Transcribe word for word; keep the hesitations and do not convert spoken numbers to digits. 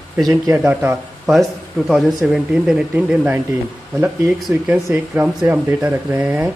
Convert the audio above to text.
Present किया data, first two thousand seventeen, then eighteen, then nineteen, मतलब एक sequence एक क्रम से हम डेटा रख रहे हैं।